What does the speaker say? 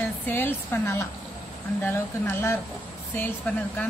Sales பண்ணலாம், அந்த அளவுக்கு நல்லா இருக்கும். சேல்ஸ் பண்ணதுக்கான.